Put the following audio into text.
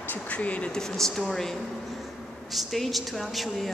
To create a different story. Stage to actually.